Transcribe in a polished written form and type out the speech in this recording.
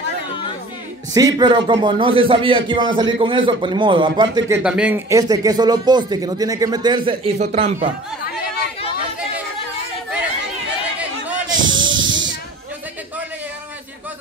Sí, pero como no se sabía que iban a salir con eso, pues ni modo. Aparte que también este que es solo poste, que no tiene que meterse, hizo trampa. Yo sé que todos le llegaron a decir cosas.